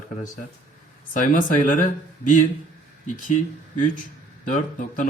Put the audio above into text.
Arkadaşlar. Sayma sayıları 1, 2, 3, 4 nokta.